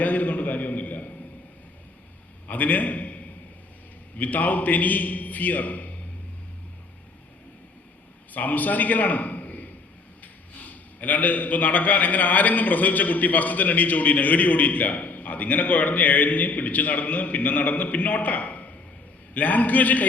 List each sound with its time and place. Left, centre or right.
0.0 s a sound: left
2.5 s a man's voice: left
4.2 s a man's voice: left
8.3 s a man's voice: left